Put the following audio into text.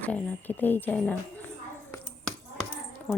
চায় না, খেতেই চায় না।